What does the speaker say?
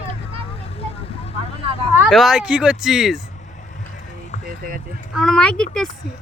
এ ভাই, কি করছিস? আমরা মাইক দেখতে এসেছি।